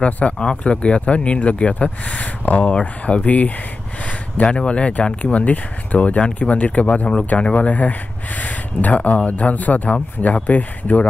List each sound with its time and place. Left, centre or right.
0.0 s speech: left